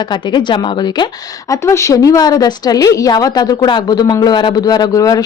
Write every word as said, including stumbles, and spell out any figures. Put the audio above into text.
ಖಾತೆಗೆ ಜಮಾ ಆಗೋದಕ್ಕೆ. ಅಥವಾ ಶನಿವಾರದಷ್ಟರಲ್ಲಿ ಯಾವತ್ತಾದ್ರೂ ಕೂಡ ಆಗ್ಬೋದು, ಮಂಗಳವಾರ, ಬುಧವಾರ, ಗುರುವಾರ.